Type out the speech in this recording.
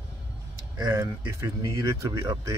And if it needed to be updated,